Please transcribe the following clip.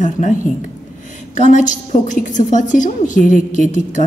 Դառնա 5։ Կանաչ փոքրիկ ծվածիրում 3 կետիկ։